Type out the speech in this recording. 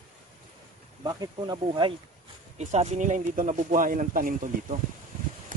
Bakit po nabuhay? Eh sabi nila hindi daw nabubuhayin ng tanim to dito.